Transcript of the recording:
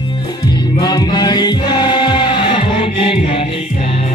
Mammarita hongeen gaheessa.